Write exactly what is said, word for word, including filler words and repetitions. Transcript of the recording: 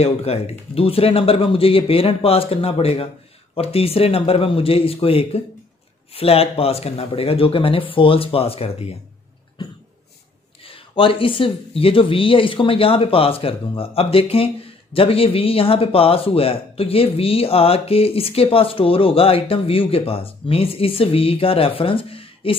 Layout का ID. दूसरे number पे मुझे ये पेरेंट पास करना पड़ेगा और तीसरे नंबर पे मुझे इसको एक फ्लैग पास करना पड़ेगा जो कि मैंने फॉल्स पास कर दिया। और इस ये जो वी है इसको मैं यहाँ पे पास कर दूंगा। अब देखें जब ये वी यहाँ पे पास हुआ है तो ये वी आके इसके पास स्टोर होगा आइटम व्यू के पास, मीन्स इस वी का रेफरेंस इस।